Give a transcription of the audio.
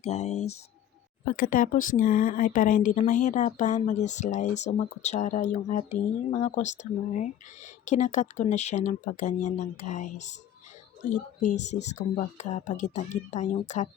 Guys. Pagkatapos nga ay para hindi na mahirapan mag-slice o magkutsara yung ating mga customer, kinakat ko na siya ng pagganyan lang, guys. 8 pieces kumbaga, pagitna-gitna yung cut.